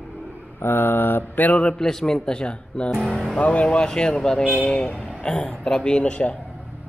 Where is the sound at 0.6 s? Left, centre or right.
Left.